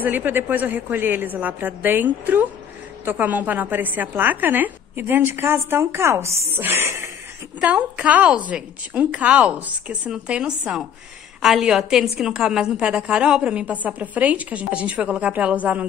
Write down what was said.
Ali pra depois eu recolher eles lá pra dentro. Tô com a mão pra não aparecer a placa, né? E dentro de casa tá um caos. Tá um caos, gente. Um caos que você não tem noção. Ali, ó, tênis que não cabe mais no pé da Carol, pra mim passar pra frente, que a gente foi colocar pra ela usar no